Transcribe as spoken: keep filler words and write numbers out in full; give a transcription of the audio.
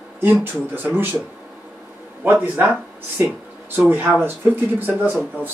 Into the solution. What is that? Zinc. So we have a fifty cubic centimeters of, of